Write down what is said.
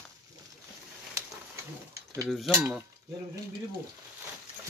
Televizyon mu? Televizyon biri bu.